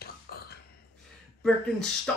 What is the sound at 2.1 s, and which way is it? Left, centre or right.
Beatboxing, centre.